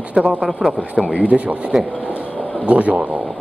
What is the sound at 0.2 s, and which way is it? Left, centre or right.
Speech, right.